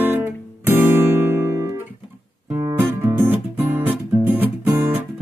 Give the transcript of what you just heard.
(no speech)